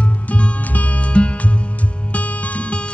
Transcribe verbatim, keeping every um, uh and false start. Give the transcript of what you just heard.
(no speech)